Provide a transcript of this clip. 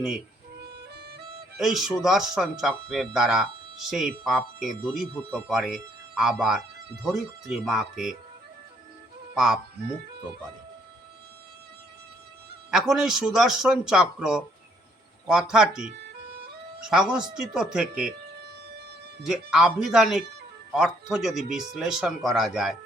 এই সুদর্শন চক্রের দ্বারা সেই পাপকে দূরীভূত করে, আবার ধরিত্রী মাকে পাপ মুক্ত করে। এখন এই সুদর্শন চক্র কথাটি সংস্কৃত থেকে যে আভিধানিক অর্থ যদি বিশ্লেষণ করা যায়।